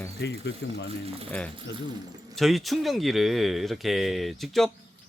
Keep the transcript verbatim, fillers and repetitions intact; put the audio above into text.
되게 걱정 많이 했는데 예. 요즘 저희 충전기를 이렇게 직접.